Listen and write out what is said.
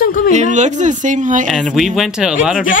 It looks the same height. And we went to a lot of different.